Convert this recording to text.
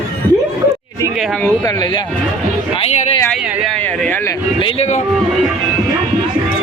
ટીંગે સામે ઉતાર લે જા. અહીંયા રે, અહીંયા જા, અહીંયા રે. હાલે લઈ લે તો.